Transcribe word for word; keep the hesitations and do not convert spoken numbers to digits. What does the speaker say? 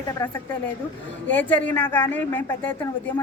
ప్రసక్తే లేదు. ఏది జరిగినా కానీ మేము పెద్ద ఎత్తున ఉద్యమం.